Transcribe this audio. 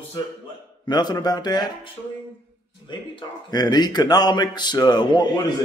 Sir, what? Nothing about that? Actually, they be talking. And economics, what is it?